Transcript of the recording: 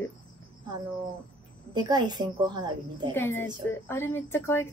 でかい線香花火みたいなやつでしょ。あれめっちゃ可愛く。